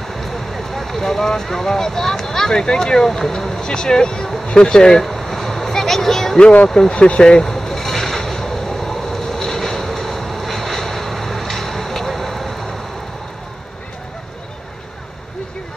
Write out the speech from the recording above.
Say thank you. 谢谢。谢谢。 Thank you. You're welcome. 谢谢。